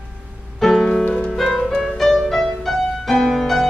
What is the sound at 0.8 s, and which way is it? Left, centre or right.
Music, centre.